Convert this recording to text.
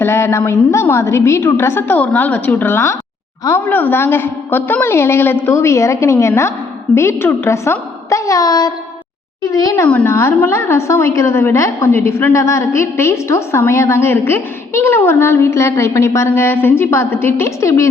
நம்ம இந்த மாதிரி பீட்ரூட் ரசத்தை ஒரு நாள் வச்சு விட்றலாம். அவ்வளவுதாங்க. கொத்தமல்லி இலைகளை தூவி இறக்குனீங்கன்னா பீட்ரூட் ரசம் தயார். இது நம்ம நார்மலாக ரசம் வைக்கிறத விட கொஞ்சம் டிஃப்ரெண்ட்டாக தான் இருக்குது. டேஸ்ட்டும் செமையாக தாங்க இருக்குது. நீங்களும் ஒரு நாள் வீட்டில் ட்ரை பண்ணி பாருங்கள். செஞ்சு பார்த்துட்டு டேஸ்ட் எப்படி